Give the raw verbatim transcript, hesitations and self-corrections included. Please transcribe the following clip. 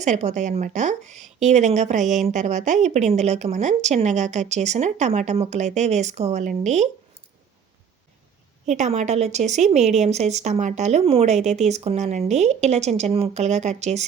సరిపోతాయి అన్నమాట. ఈ విధంగా ఫ్రై అయిన తర్వాత ఇప్పుడు ఇందులోకి మనం చిన్నగా కట్ చేసిన టమాటా ముక్కలు అయితే వేసుకోవాలండి. ఈ టమాటాలు వచ్చేసి మీడియం సైజ్ టమాటాలు మూడు అయితే తీసుకున్నానండి. ఇలా చిన్న చిన్న ముక్కలుగా కట్ చేసి.